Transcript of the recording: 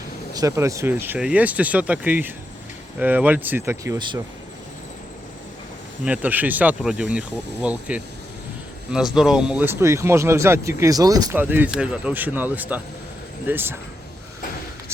Все працює ще. Є ось такий вальці такі ось. 1,60 м вроде в них валки. На здоровому листу. Їх можна взяти тільки з листа. Дивіться, яка товщина листа. Десь.